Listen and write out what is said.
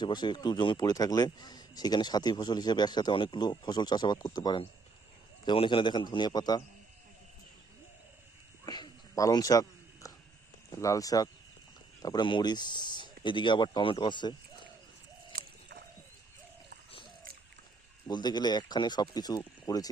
আশেপাশে একটু জমি পড়ে থাকলে সেখানে সাথী ফসল হিসেবে একসাথে অনেকগুলো ফসল চাষাবাদ করতে পারেন। যেমন এখানে দেখেন ধনিয়া পাতা, পালং শাক, লাল শাক, তারপরে মরিচ, এদিকে আবার টমেটো আছে। বলতে গেলে একখানে সব কিছু করেছি।